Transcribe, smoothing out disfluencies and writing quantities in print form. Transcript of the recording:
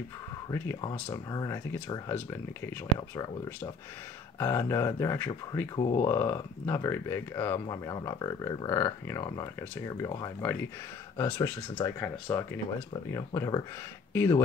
Pretty awesome. Her and I think it's her husband occasionally helps her out with her stuff. And they're actually pretty cool. Not very big. I mean, I'm not very big. You know, I'm not going to sit here and be all high and mighty, especially since I kind of suck anyways. But, you know, whatever. Either way.